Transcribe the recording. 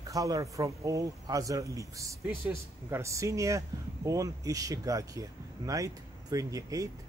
Color from all other leaves. This is Garcinia on Ishigaki, night 28.